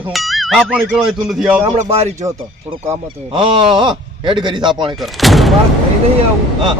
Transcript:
આ પાણી કરવા તું નથી આવતો. હમણાં બહાર ગયો હતો, થોડું કામ હતું. હા, હેડ કરી, આ પાણી કર. મારે ઘરે નહીં આવું. હા.